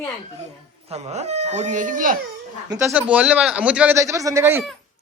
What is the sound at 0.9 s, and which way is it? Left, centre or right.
Speech, right.